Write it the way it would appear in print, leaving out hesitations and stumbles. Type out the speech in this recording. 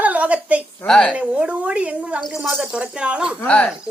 லோகத்தை என்னை ஓடு ஓடி எங்கும் அங்குமாக துரத்தினாலும்.